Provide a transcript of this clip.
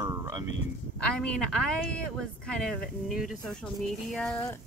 Or, I mean, I was kind of new to social media.